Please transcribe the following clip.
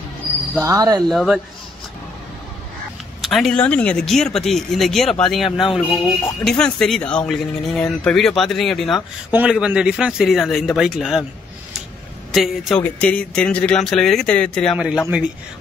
வேறு level. And இதில் வந்து நீங்கள் இந்த கியர் பற்றி, இந்த கியரை பார்த்தீங்க அப்படின்னா உங்களுக்கு டிஃப்ரென்ஸ் தெரியுதா உங்களுக்கு? நீங்கள் இப்போ வீடியோ பார்த்துட்டீங்க அப்படின்னா உங்களுக்கு இந்த டிஃப்ரென்ஸ் தெரியுதா இந்த பைக்கில்? சரி, ஓகே, தெரிஞ்சிருக்கலாம், சில பேருக்கு தெரியாமல் இருக்கலாம் மேபி.